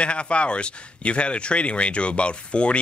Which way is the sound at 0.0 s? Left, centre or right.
Left.